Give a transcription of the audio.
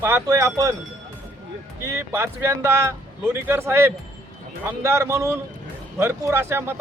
पाहतोय आपण की पाचव्यांदा लोणीकर साहेब आमदार म्हणून भरपूर अशा मत.